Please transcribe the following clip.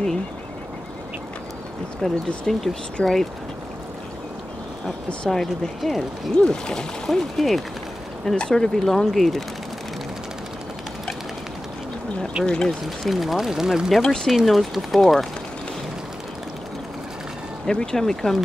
It's got a distinctive stripe up the side of the head. Beautiful, quite big, and it's sort of elongated. That bird is. I've seen a lot of them. I've never seen those before. Every time we come